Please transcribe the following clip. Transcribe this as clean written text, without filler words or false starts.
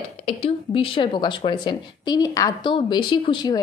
একটু বিস্ময় প্রকাশ করেছেন। তিনি এত বেশি খুশি হয়ে।